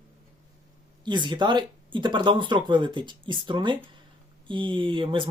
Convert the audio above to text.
Із гітари, і тепер downstroke вилетить із струни, і ми зможемо.